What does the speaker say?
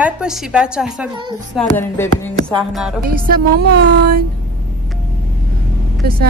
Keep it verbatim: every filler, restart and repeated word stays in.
باشی بچه، اصلا دوست ندارین ببینین این صحنه رو. ایسا مامان. پسر.